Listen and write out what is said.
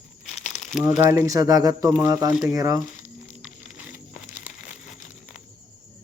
Mga galing sa dagat to mga kaantingero.